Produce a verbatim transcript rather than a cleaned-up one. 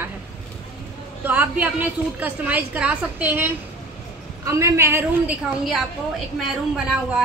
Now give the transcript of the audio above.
है। तो आप भी अपने सूट कस्टमाइज करा सकते हैं। अब मैं महरूम दिखाऊंगी आपको, एक महरूम बना हुआ।